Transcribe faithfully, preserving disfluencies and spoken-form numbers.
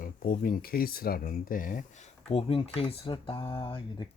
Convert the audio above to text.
보빈 케이스라는데, 보빈 케이스를 딱 이렇게.